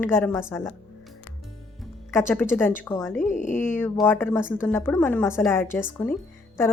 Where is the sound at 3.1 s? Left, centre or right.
Left.